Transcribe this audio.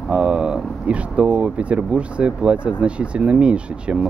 И что петербуржцы платят значительно меньше, чем